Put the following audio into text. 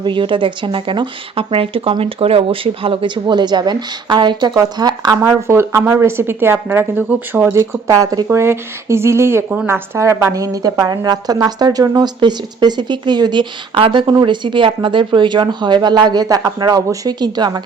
ভিডিওটা দেখছেন না কেন, আপনারা একটু কমেন্ট করে অবশ্যই ভালো কিছু বলে যাবেন। আর একটা কথা, আমার রেসিপিতে আপনারা কিন্তু খুব সহজেই খুব তাড়াতাড়ি করে ইজিলি যে কোনো নাস্তা বানিয়ে নিতে পারেন। নাস্তার জন্য স্পেসিফিকলি যদি আলাদা কোনো রেসিপি আপনাদের প্রয়োজন হয় বা লাগে, তা আপনারা অবশ্যই কিন্তু আমাকে